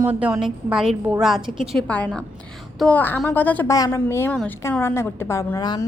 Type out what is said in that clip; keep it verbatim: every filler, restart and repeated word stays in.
মধ্যে অনেক বাড়ির বউরা আছে কিছুই পারে না। তো আমার কথা হচ্ছে ভাই, আমরা মেয়ে মানুষ কেন রান্না করতে পারবো না? রান্না।